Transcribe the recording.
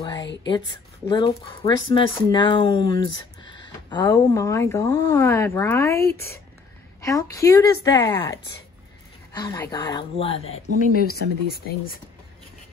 It's little Christmas gnomes. Oh my God, right? How cute is that? Oh my God, I love it. Let me move some of these things.